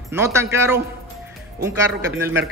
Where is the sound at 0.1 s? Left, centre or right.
Centre.